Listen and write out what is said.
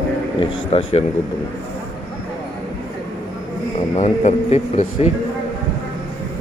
Ini stasiun Gubeng. Aman, tertib, bersih.